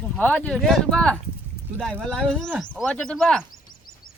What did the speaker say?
હા ચતુરબા. તું ડ્રાઈવર લાવ્યો છે ને? ઓ ચતુરબા.